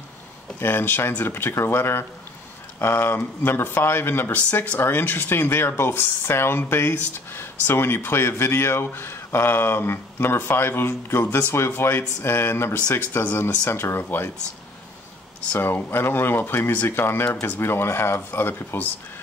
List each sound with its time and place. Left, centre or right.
0.6 s speech: left
13.5 s speech: left
15.6 s speech: left